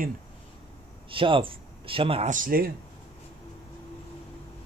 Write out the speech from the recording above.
شقف شمع عسلة.